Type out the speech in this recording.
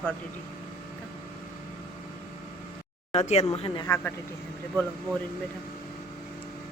TT અત્યારમાં હે ને હાકા ટીટી સાંભળે. બોલો, મોરીને બેઠા.